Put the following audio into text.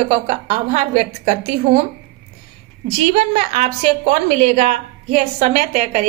का आभार व्यक्त करती हूँ। जीवन में आपसे कौन मिलेगा यह समय तय करे।